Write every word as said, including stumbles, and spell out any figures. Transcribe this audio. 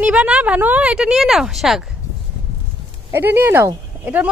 নিবা না ভানু, এটা নিয়ে নাও শাক, এটা নিয়ে নাও। এটার।